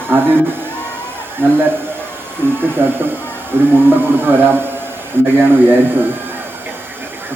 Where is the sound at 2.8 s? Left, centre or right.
Right.